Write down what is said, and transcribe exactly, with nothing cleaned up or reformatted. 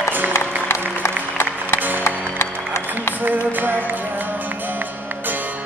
I can play the background.